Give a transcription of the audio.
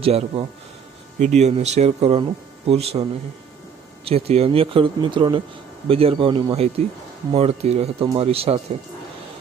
બજાર ભાવ. વિડીયોને શેર કરવાનું ભૂલશો નહીં, જેથી અન્ય ખેડૂત મિત્રોને બજાર ભાવની માહિતી મળતી રહે તમારી સાથે.